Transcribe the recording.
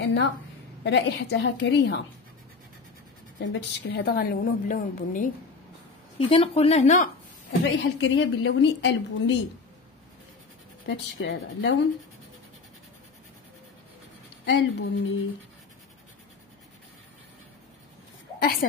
أن رائحتها كريهة. بهذا الشكل هذا غنلونوه باللون البني. إذا قلنا هنا الرائحة الكريهة باللون البني بهذا الشكل هذا، اللون البني. أحسن.